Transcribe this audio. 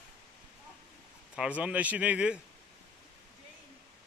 Tarzan'ın eşi neydi?